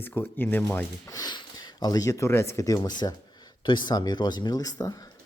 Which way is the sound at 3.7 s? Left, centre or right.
Left.